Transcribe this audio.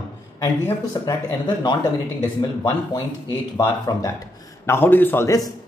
And we have to subtract another non-terminating decimal 1.8 bar from that. Now how do you solve this?